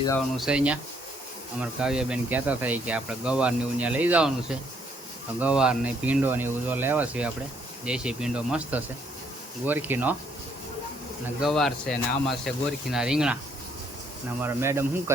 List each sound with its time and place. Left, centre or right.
0.3 s speech: centre
1.8 s speech: centre
11.3 s speech: centre
14.4 s speech: centre